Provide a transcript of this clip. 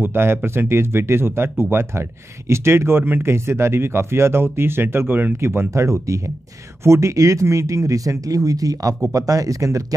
होता है, percentage weightage होता है 2/3। स्टेट गवर्नमेंट की हिस्सेदारी भी काफ़ी ज़्यादा होती है, सेंट्रल गवर्नमेंट की 1/3 होती है। 48th meeting recently हुई थी, आपको पता है इसके अंदर क्या।